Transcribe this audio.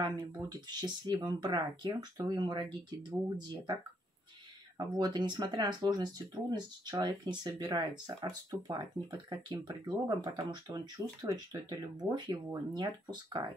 Будет в счастливом браке, что вы ему родите двух деток. Вот, и несмотря на сложности и трудности, человек не собирается отступать ни под каким предлогом, потому что он чувствует, что эта любовь его не отпускает.